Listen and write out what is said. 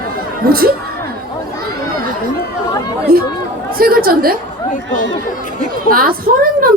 뭐지? 예? 세 글자인데? 아, 30번.